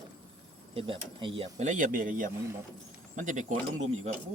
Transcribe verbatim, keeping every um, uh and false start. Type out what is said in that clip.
เฮ็ดแบบให้เหยียบไปแล้วเหยียบเบรกก็เหยียบมันแบบมันจะไปกดลงดุมอีกแบบ